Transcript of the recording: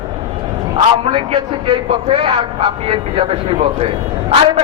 আওয়ামী লীগ গেছে যেই পথে, আর বিএনপি যাবে সেই পথে। আরে।